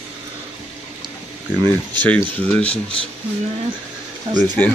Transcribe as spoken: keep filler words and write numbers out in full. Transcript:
You need to change positions? No. With you.